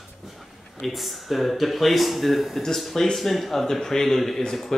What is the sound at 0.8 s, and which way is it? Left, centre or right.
A man's voice, centre.